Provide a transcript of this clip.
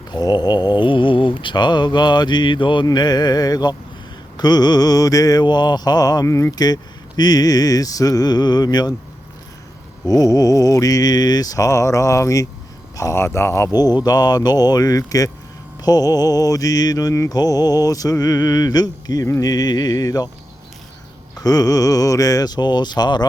더욱 작아지던 내가 그대와 함께 있으면 우리 사랑이 바다보다 넓게 퍼지는 것을 느낍니다. 그래서 사랑.